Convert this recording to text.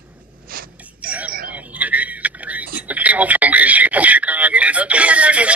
That motherfucker is crazy. But Kiva from, is she from Chicago? Is that the one from Chicago?